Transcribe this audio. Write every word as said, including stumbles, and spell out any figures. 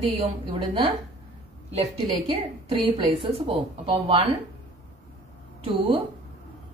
ചെയ്യും? ഇവിടുന്ന് ലെഫ്റ്റിലേക്ക് ത്രീ പ്ലേസസ് പോകും. അപ്പൊ വൺ ടു.